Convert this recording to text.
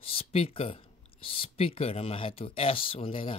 Speaker, speaker no mas hais tus S ua ntej na.